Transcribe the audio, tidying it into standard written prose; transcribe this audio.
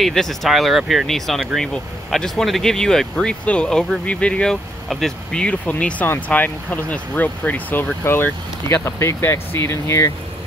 Hey, this is Tyler up here at Nissan of Greenville. I just wanted to give you a brief little overview video of this beautiful Nissan Titan. Comes in this real pretty silver color. You got the big back seat in here.